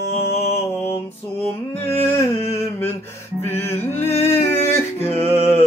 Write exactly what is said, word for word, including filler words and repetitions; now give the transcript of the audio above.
Zum Nehmen will ich.